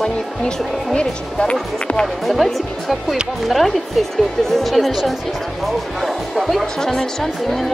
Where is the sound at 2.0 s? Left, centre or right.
Centre.